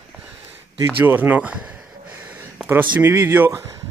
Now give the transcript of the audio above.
Di giorno. Prossimi video.